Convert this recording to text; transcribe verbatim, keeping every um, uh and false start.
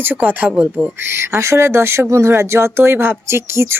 কিছু কথা বলবো। আসলে দর্শক বন্ধুরা, যতই ভাবছি কিছু।